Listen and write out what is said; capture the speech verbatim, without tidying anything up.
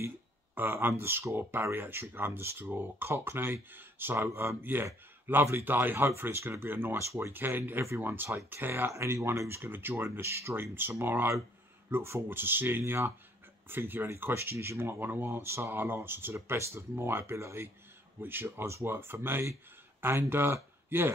Uh, underscore bariatric underscore Cockney. So um, yeah, lovely day. Hopefully it's gonna be a nice weekend. Everyone take care. Anyone who's gonna join the stream tomorrow, look forward to seeing you. Think of any questions you might want to answer. I'll answer to the best of my ability, which has worked for me. And uh, yeah.